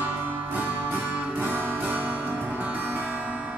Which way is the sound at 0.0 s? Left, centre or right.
Right.